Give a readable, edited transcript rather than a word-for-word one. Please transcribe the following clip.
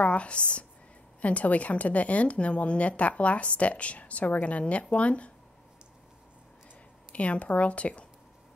Across until we come to the end, and then we'll knit that last stitch. So we're going to knit 1 and purl 2.